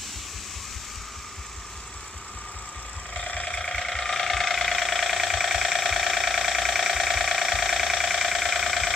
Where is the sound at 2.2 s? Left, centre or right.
Left.